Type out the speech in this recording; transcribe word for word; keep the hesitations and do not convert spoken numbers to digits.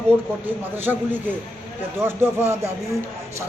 Board কর্তৃক মাদ্রাসাগুলিকে যে দশ দফা দাবি।